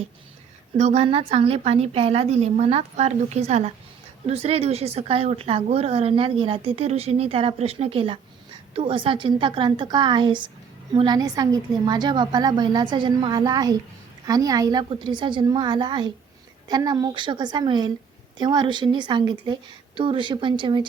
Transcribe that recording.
दोघांना चांगले पाणी प्यायला दिले. मनात फार दुःखी झाला. दुसरे दिवशी सकाळी उठला. घोर अरण्यात गेला. तेथे ऋषींनी त्याला प्रश्न केला, तू असा चिंताक्रांत का आहेस? मुलाने सांगितले, माझ्या बापाला बैलाचा जन्म आला आहे आणि आईला कुत्रीचा जन्म आला आहे. त्यांना मोक्ष कसा मिळेल? तेव्हा ऋषींनी सांगितले, तू ऋषीपंचमीचे.